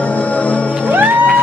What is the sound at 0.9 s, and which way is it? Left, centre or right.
Music, right.